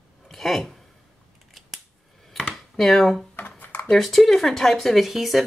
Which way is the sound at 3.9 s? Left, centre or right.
Centre.